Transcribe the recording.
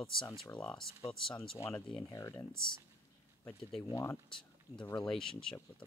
Both sons were lost. Both sons wanted the inheritance. But did they want the relationship with the